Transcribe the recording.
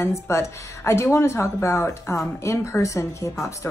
But I do want to talk about in-person K-pop stores.